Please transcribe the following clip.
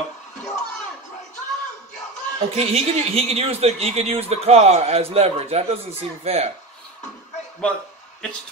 Okay, he could use the car as leverage. That doesn't seem fair. But it's.